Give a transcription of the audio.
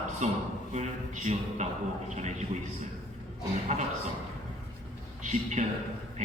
화답송을 지었다고 전해지고 있어요. 오늘 화답송 시편.